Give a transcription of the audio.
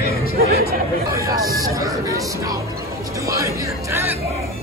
Scurvy scoundrels, do I hear 10?